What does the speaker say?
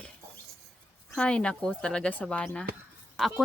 Ay, nako talaga, Savannah. Ako.